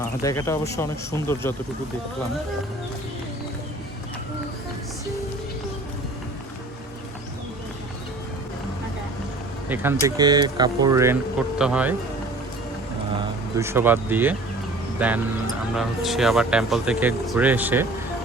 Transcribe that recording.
জায়গাটা অবশ্য অনেক সুন্দর যতটুকু দেখলাম। এখান থেকে কাপড় রেন্ট করতে হয় 200 বাত দিয়ে। দেন আমরা হচ্ছে আবার টেম্পল থেকে ঘুরে এসে।